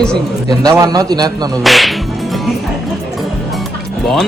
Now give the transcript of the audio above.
తిందామన్నావు, తినేస్తున్నావు నువ్వే. బాగుంది.